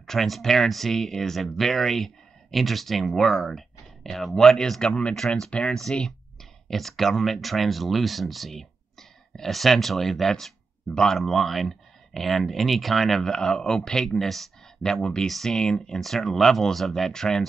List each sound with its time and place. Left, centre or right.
0.0 s speech: centre
4.8 s speech: left
5.7 s speech: centre
10.4 s a sound: centre
11.1 s speech: centre
14.9 s speech: centre
15.2 s speech: centre
15.5 s speech: centre